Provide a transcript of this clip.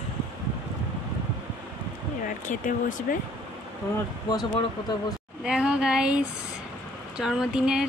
এবার খেতে বসবে। তোমার বসে বড় কোথায় বসে। দেখো গাইস, জন্মদিনের।